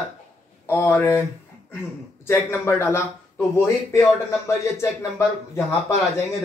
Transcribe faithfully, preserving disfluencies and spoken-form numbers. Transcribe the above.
और check number डाला, तो वही पे ऑर्डर नंबर या चेक नंबर यहाँ पर आ जाएंगे।